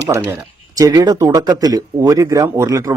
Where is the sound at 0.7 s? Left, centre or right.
Right.